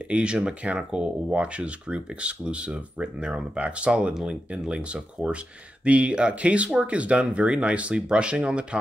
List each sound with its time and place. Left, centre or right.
0.1 s speech: right
4.1 s speech: centre
4.5 s speech: right